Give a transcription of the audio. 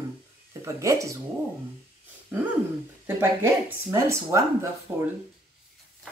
The baguette is warm. The baguette smells wonderful.